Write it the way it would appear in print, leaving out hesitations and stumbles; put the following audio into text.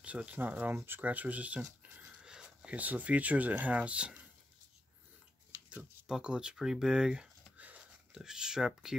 so it's not scratch resistant. Okay, so the features it has, the buckle, it's pretty big. The strap key